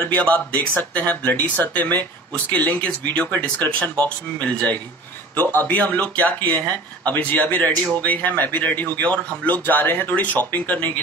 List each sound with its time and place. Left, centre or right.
0.1 s speech: centre